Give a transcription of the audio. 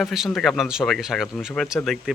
Fashion থেকে আপনাদের সবাইকে স্বাগতম, শুভেচ্ছা। দেখতে।